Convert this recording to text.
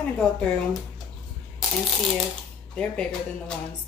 I'm gonna go through and see if they're bigger than the ones